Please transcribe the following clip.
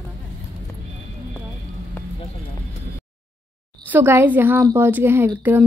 So guys यहाँ हम पहुँच गए हैं विक्रम।